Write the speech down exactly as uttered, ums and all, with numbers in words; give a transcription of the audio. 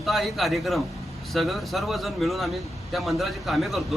कोणताही कार्यक्रम सगळं सर्वजण मिळून आम्ही त्या मंदिराची कामे करतो.